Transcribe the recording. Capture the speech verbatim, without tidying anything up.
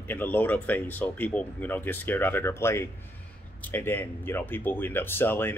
In the load up phase. So people, you know, get scared out of their play. And then, you know, people who end up selling.